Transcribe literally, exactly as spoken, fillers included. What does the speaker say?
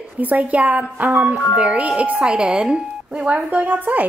He's like, yeah, um, very excited. Wait, why are we going outside?